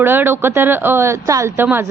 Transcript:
एवढं डोकं तर चालतं माझं.